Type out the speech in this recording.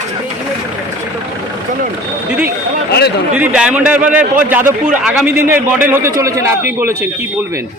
দিদি, দিদি, ডায়মন্ড হারবারের পর যাদবপুর আগামী দিনের মডেল হতে চলেছেন আপনি বলেছেন, কি বলবেন?